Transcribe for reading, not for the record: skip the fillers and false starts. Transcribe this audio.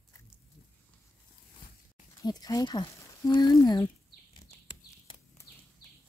เห็ดไข่ค่ะ งามงาม